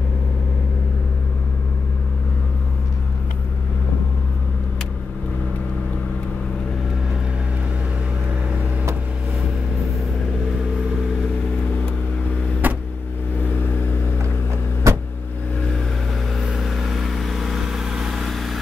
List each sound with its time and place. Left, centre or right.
12.6 s vehicle: right
14.8 s vehicle: right
16.3 s vehicle: centre